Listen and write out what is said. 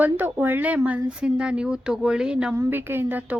ಒಂದು ಒಳ್ಳೆ ಮನಸ್ಸಿಂದ ನೀವು ತಗೊಳ್ಳಿ, ನಂಬಿಕೆಯಿಂದ.